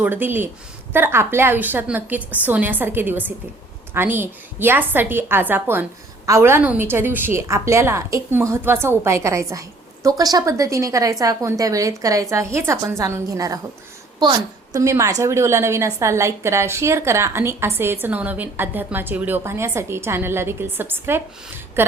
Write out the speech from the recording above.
जोड दिली तर आपल्या आयुष्यात नक्कीच सोन्यासारखे दिवस येतील. आणि याचसाठी आज आपण आवळा नवमीच्या दिवशी आपल्याला एक महत्त्वाचा उपाय करायचा आहे. तो कशा पद्धतीने करायचा, कोणत्या वेळेत करायचा, हेच आपण जाणून घेणार आहोत. पण तुम्ही माझ्या व्हिडिओला नवीन असता लाईक करा, शेअर करा आणि असेच नवनवीन अध्यात्माचे व्हिडिओ पाहण्यासाठी चॅनलला देखील सबस्क्राईब करा.